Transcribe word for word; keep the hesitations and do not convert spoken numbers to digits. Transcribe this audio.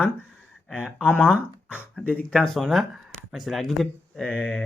E, ama dedikten sonra mesela gidip e,